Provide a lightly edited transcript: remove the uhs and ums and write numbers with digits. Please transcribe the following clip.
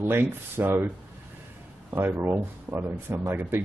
Length, so overall I don't think it's going to make a big